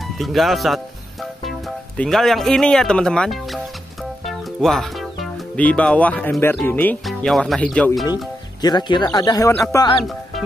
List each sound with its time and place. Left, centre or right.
0.2 s speech: centre
2.0 s speech: centre
4.3 s music: centre
5.6 s speech: centre
7.1 s speech: centre
7.6 s speech: centre
8.1 s speech: left
9.7 s speech: left